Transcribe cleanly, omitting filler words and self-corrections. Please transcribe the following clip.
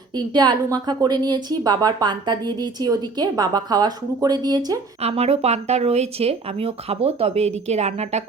তিনটে আলু মাখা করে নিয়েছি, বাবার পান্তা দিয়ে দিয়েছি ওদিকে, বাবা খাওয়া শুরু করে দিয়েছে। আমারও পান্তা রয়েছে, আমিও খাবো। তবে এদিকে রান্নাটা